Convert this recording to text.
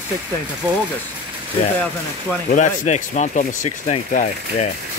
16th of August, 2023. Well, that's next month on the 16th, eh? Yeah.